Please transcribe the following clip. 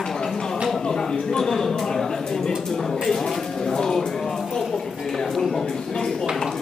No.